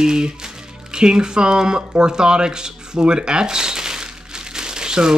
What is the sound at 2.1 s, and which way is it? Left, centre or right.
Speech, right.